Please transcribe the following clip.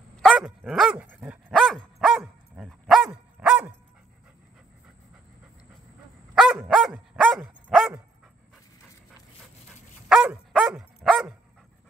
(no speech)